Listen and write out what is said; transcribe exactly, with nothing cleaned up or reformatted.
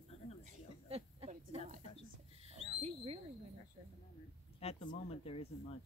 I'm gonna see. But it's not. He really went up there. At the moment, there isn't much.